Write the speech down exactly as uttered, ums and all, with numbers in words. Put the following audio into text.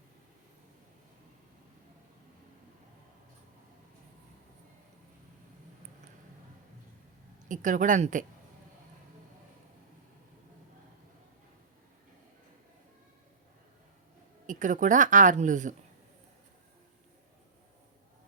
ఇక్కడ కూడా అంతే. ఇక్కడ కూడా ఆర్మ్ లూజు.